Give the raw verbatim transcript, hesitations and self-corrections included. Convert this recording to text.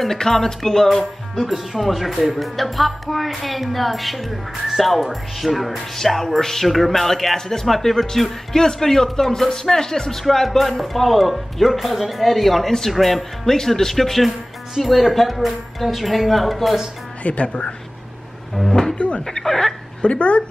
In the comments below. Lucas, which one was your favorite? The popcorn and the sugar. Sour sugar. Sour sugar, malic acid. That's my favorite too. Give this video a thumbs up. Smash that subscribe button. Follow your cousin Eddie on Instagram. Links in the description. See you later, Pepper. Thanks for hanging out with us. Hey, Pepper. What are you doing? Pretty bird?